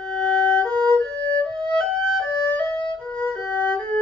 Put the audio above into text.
(no speech)